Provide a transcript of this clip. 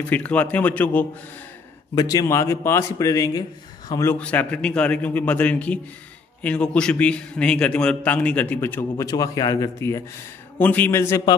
Feed करवाते हैं बच्चों को, बच्चे माँ के पास ही पड़े रहेंगे। हम लोग सेपरेट नहीं कर रहे क्योंकि मदर इनको कुछ भी नहीं करती, मतलब तंग नहीं करती बच्चों को, बच्चों का ख्याल करती है। उन फीमेल से।